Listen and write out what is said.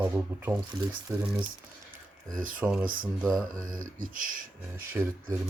Power buton flexlerimiz, sonrasında iç şeritlerimiz.